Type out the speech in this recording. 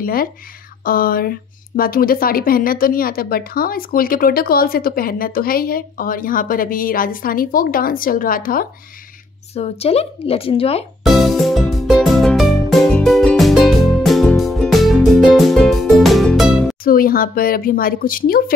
और बाकी मुझे साड़ी पहनना तो नहीं आता, बट हाँ स्कूल के प्रोटोकॉल से तो पहनना तो है ही है। और यहाँ पर अभी राजस्थानी फोक डांस चल रहा था। सो चलें, let's enjoy. सो यहाँ पर अभी हमारे कुछ न्यू।